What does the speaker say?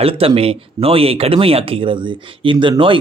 அழுத்தமே நோயை கடுமையாக்குகிறது. இந்த நோய்.